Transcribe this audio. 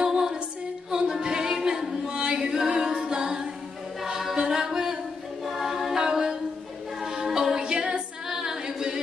Don't wanna sit on the pavement while you fly, but I will, oh yes I will.